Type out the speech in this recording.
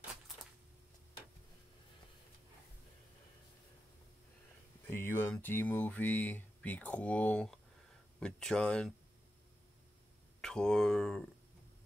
A UMD movie, Be Cool, with John Turturro.